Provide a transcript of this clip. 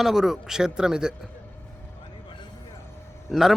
ஒரு க்ஷேத்திரம் இது.